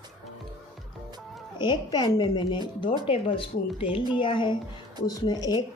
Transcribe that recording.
एक पैन में मैंने 2 टेबलस्पून तेल लिया है। उसमें 1